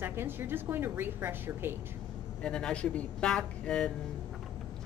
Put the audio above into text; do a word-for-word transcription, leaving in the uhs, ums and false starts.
Seconds, you're just going to refresh your page. And then I should be back and.